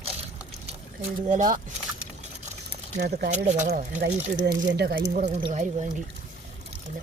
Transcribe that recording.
കൈ ഇടുകയില്ല. ഇതിനകത്ത് കരയുടെ ബഹളമാണ്. ഞാൻ കൈ ഇട്ടിടുക, എനിക്ക് എന്റെ കൈയും കൂടെ കൊണ്ട് കാര്യം പോയെങ്കിൽ. പിന്നെ.